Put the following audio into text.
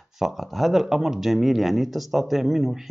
فقط. هذا الأمر جميل، يعني تستطيع منه.